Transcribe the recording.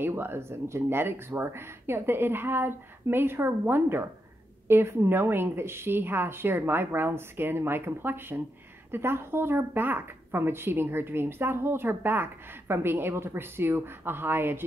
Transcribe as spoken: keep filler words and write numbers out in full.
Was and genetics were, you know, that it had made her wonder if knowing that she has shared my brown skin and my complexion, did that hold her back from achieving her dreams? That hold her back from being able to pursue a high